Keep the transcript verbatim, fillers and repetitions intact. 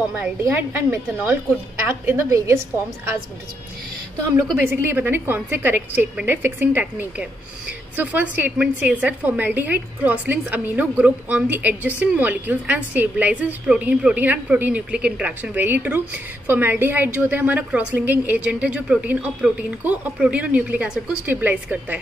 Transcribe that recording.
Formaldehyde and methanol could act in the various forms as. तो हम लोग को बेसिकली ये बताना कौन से करेक्ट स्टेटमेंट है, फिक्सिंग टेक्निक है। So first statement says that formaldehyde crosslinks amino group on the adjacent molecules and stabilizes protein protein and protein nucleic interaction. Very true. Formaldehyde जो होता है हमारा cross linking agent है जो protein और protein को और प्रोटीन और न्यूक्लिक एसिड को स्टेबलाइज करता है।